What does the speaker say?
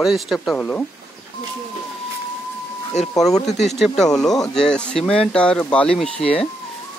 পরের স্টেপটা হলো, এর পরবর্তীতে স্টেপটা হলো যে সিমেন্ট আর বালি মিশিয়ে।